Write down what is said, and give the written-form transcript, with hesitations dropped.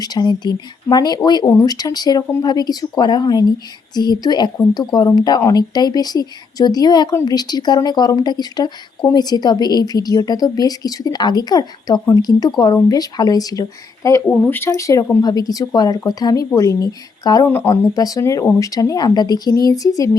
অনুষ্ঠানের দিন, মানে ওই অনুষ্ঠান সেরকমভাবে কিছু করা হয়নি, যেহেতু এখন তো গরমটা অনেকটাই বেশি। যদিও এখন বৃষ্টির কারণে গরমটা কিছুটা কমেছে, তবে এই ভিডিওটা তো বেশ কিছুদিন আগেকার, তখন কিন্তু গরম বেশ ভালোই ছিল। তাই অনুষ্ঠান সেরকমভাবে কিছু করার কথা আমি বলিনি, কারণ অন্নপ্রাশনের অনুষ্ঠানে আমরা দেখে নিয়েছি যে।